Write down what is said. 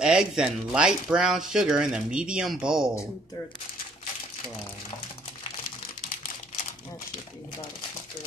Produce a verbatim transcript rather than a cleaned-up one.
Eggs and light brown sugar in a medium bowl. Two thirds. That should be about a two thirds.